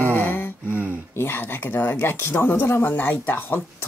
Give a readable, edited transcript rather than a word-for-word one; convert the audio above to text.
いや、だけど、いや、昨日のドラマ泣いた。本当。